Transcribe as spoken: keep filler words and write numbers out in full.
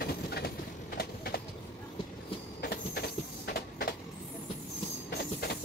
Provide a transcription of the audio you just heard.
(no speech)